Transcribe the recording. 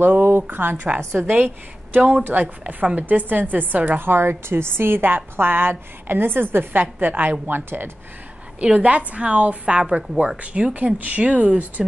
Low contrast. So they don't, like from a distance, it's sort of hard to see that plaid, and this is the effect that I wanted. You know, that's how fabric works. You can choose to